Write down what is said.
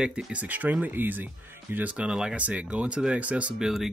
It's extremely easy. You're just gonna, like I said, go into the accessibility,